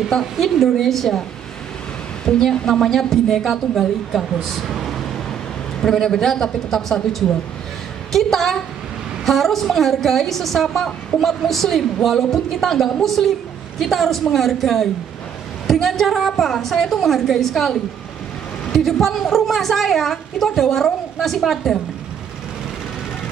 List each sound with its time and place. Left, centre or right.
0.1 s a woman's voice: centre
2.2 s a man's voice: centre
5.8 s a man's voice: centre